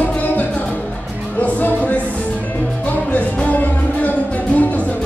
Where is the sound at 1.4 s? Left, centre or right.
Left.